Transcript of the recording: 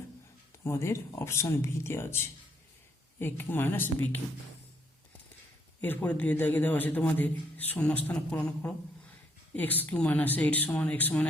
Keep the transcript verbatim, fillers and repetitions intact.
তোমাদের অপশান বিতে আছে, a cube minus b cube। এরপরে দুই দাগে দেওয়া আছে তোমাদের, শূন্যস্থান পূরণ করো। X cube minus eight সমান এক্স মাইনাস।